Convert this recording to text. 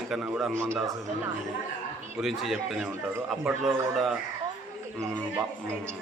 కన్నా కూడా హనుమాన్ దాసు గురించి చెప్తూనే ఉంటాడు. అప్పట్లో కూడా.